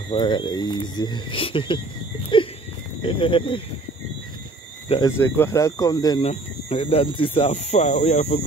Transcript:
Very easy. That's a good I come then now. That is how far we have to go.